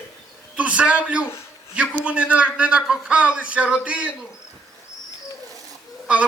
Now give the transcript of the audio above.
Ту землю, яку вони не накохалися, родину. Але